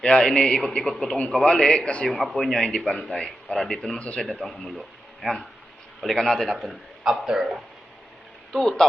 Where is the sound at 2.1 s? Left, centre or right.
Centre.